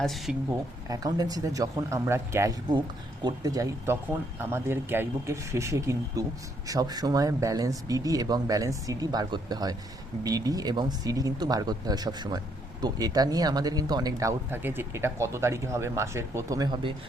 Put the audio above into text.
আজ শিখব অ্যাকাউন্টেন্সিতে যখন আমরা ক্যাশবুক করতে যাই, তখন আমাদের ক্যাশবুকের শেষে কিন্তু সবসময় ব্যালেন্স বিডি এবং ব্যালেন্স সিডি বার করতে হয়। বিডি এবং সিডি কিন্তু বার করতে হয় সবসময়। তো এটা নিয়ে আমাদের কিন্তু অনেক ডাউট থাকে যে এটা কত তারিখে হবে, মাসের প্রথমে হবে।